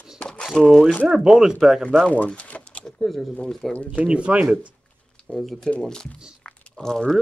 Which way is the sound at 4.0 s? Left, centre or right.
Right.